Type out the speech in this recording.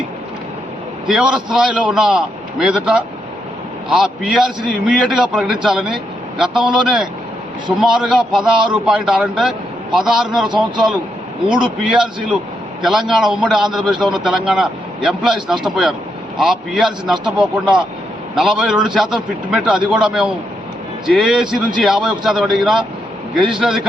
తీవ్ర స్థాయిలో ఉన్న మీదట ఆ పీఆర్సీని ఇమీడియట్గా ప్రకటించాలని గతంలోనే సుమారుగా 16.6 అంటే 16.5 సంవత్సరాలు 3 పీఆర్సీలు తెలంగాణ ఉమ్మడి ఆంధ్రప్రదేశ్లో ఉన్న తెలంగాణ ఎంప్లాయీస్ నష్టపోయారు. ఆ పీఆర్సీ నష్టపోకుండా 42% ఫిట్మెంట్, అది కూడా మేము జేఏసీ నుంచి 51% అడిగినా గెజిటెడ్.